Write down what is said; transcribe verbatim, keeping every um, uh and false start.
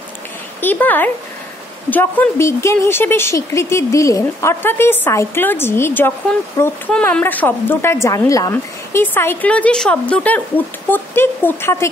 এবার যখন বিজ্ঞান হিসেবে স্বীকৃতি দিলেন, অর্থাৎ এই সাইকোলজি যখন প্রথম আমরা শব্দটা জানলাম, এই সাইকোলজি শব্দটার উৎপত্তি কোথা থেকে?